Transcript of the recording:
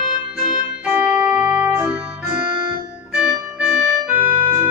(no speech)